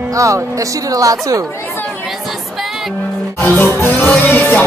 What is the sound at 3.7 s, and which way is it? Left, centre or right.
Music, left.